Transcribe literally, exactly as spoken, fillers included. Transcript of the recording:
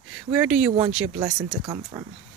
Where do you want your blessing to come from?